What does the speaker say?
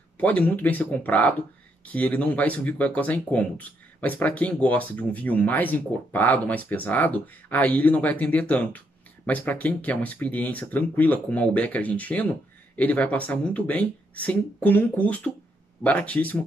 Pode muito bem ser comprado, que ele não vai ser um vinho que vai causar incômodos. Mas para quem gosta de um vinho mais encorpado, mais pesado, aí ele não vai atender tanto. Mas para quem quer uma experiência tranquila com o Malbec argentino, ele vai passar muito bem, com um custo baratíssimo.